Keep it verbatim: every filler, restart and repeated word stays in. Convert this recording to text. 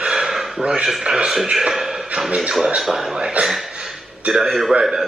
Rite of passage. That means worse, by the way. Did I hear right?